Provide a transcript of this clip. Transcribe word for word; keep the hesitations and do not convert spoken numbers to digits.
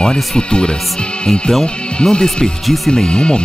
Memórias futuras. Então, não desperdice nenhum momento.